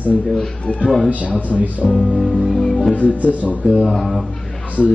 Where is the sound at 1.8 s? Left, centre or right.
Left.